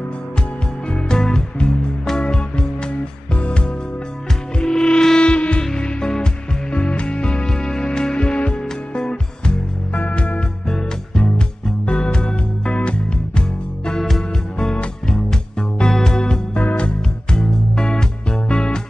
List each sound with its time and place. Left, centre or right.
0.9 s music: centre
6.7 s music: left
9.9 s music: left; by 16.3 s centre
16.5 s music: left